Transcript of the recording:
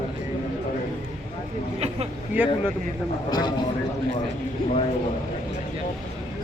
কি খুলে তো বুঝলাম না।